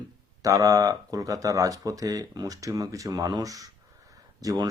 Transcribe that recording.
তারা কলকাতার রাজপথে মুষ্টিমেয় কিছু মানুষ জীবন।